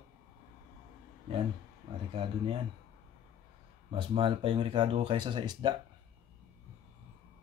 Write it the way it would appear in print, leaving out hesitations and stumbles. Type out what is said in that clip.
Yan, mga rekado na yan. Mas mahal pa yung rekado kaysa sa isda.